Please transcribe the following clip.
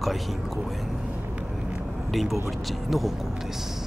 海浜公園、レインボーブリッジの方向です。